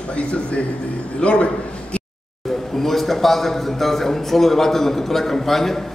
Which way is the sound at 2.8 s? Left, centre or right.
Centre.